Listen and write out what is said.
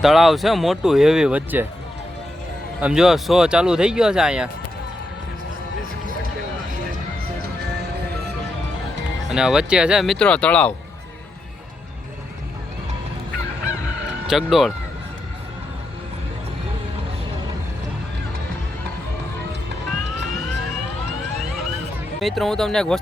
તળાવ છે મોટું હેવી વચ્ચે. આમ જો શો ચાલુ થઈ ગયો છે અહીંયા. અને વચ્ચે છે મિત્રો તળાવ ચકડોળ. મિત્રો હું તમને એક